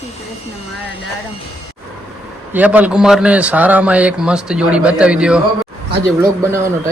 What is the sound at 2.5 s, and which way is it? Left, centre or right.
A man's voice, centre.